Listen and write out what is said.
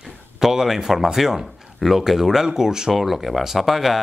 Toda la información, lo que dura el curso, lo que vas a pagar.